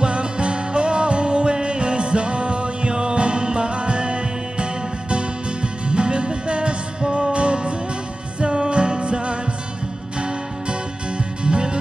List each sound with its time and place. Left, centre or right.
0.0 s music: right